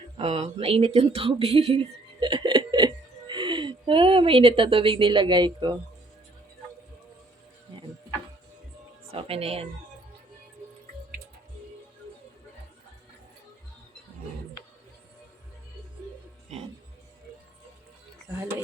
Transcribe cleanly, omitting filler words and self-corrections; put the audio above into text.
Oh, mainit yung tubig. Ah, mainit na tubig nilagay ko. Ayan. So, okay na yan. Ayan. Ayan. So, haluin.